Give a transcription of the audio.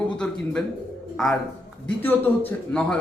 কবুতর কিনবেন। আর দ্বিতীয়ত হচ্ছে না হয়।